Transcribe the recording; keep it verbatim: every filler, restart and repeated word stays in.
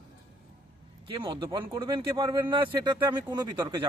কে মদ্যপান করবেন, কে পারবেন না, সেটাতে আমি কোনো বিতর্কে যাব।